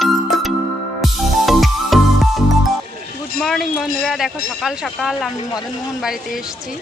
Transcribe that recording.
Good morning বন্ধুরা, দেখো সকাল সকাল আমি মদনমোহন বাড়িতে এসেছি।